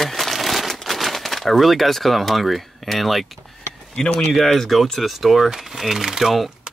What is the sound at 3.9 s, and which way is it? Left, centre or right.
Speech, left.